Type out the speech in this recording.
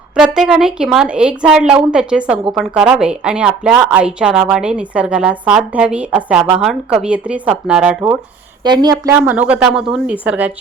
प्रत्येकाने किमान एक झाड लावून त्याचे संगोपन करावे आणि आपल्या आईच्या नावाने निसर्गाला साथ द्यावी, असे आवाहन कवयित्री सपना राठोड यांनी आपल्या मनोगतामधून निसर्गाची.